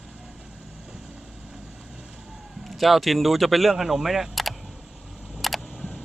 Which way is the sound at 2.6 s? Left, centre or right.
Centre.